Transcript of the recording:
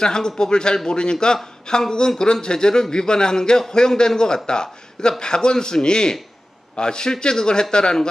한국법을 잘 모르니까 한국은 그런 제재를 위반하는 게 허용되는 것 같다. 그러니까 박원순이 실제 그걸 했다라는 거.